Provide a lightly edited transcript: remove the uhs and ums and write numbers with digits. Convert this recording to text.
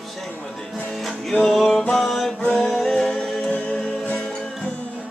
Sing with me. You're my bread.